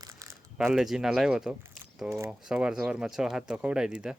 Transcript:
પાર્લેજીના લાવ્યો હતો, તો સવાર સવારમાં 6-7 તો ખવડાવી દીધા.